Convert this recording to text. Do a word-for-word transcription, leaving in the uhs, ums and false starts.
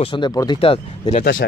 Son deportistas de la talla.